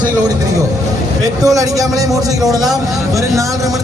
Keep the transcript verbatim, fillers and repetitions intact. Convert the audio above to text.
Cycle ஓடி தெரியும். Petrol அடிக்காமலே motor cycle ஓடலாம். வெறும் நாலரை மணி.